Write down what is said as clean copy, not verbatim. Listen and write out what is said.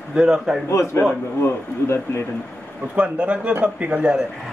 ले रख साइड में। वो उसमें रख दो, वो उधर प्लेट में। उसको अंदर रख दो, सब पिघल जा रहा है।